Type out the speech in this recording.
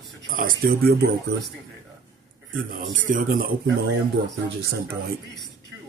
I'll still be a broker. You know, I'm still going to open my own brokerage at some point.